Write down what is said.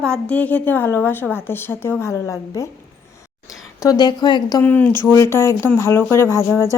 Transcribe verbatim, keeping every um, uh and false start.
ভাত দিয়ে খেতে ভালোবাসো, ভাতের সাথেও ভালো লাগবে। তো দেখো একদম ঝোলটা একদম ভালো করে ভাজা ভাজা।